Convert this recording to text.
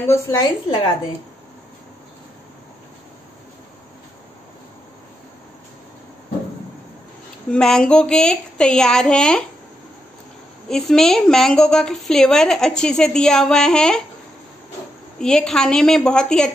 Mango slice लगा दें। Mango cake तैयार है। इसमें मैंगो का फ्लेवर अच्छी से दिया हुआ है। ये खाने में बहुत ही।